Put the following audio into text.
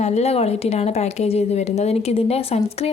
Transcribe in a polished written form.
നല്ല ക്വാളിറ്റിയിലാണ് പാക്കേജ് ചെയ്ത് വരുന്നത്. എനിക്കിതിന്റെ സൺസ്ക്രീൻ.